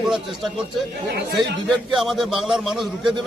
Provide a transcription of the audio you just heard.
করার চেষ্টা করছে। সেই বিভেদকে আমাদের বাংলার মানুষ রুখে দেবে।